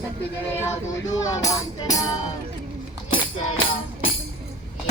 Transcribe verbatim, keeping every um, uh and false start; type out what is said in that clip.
ತಪ್ಪಿದರೆ ಆಗುವುದು ಅವಾಂತರ. ಎಚ್ಚರ.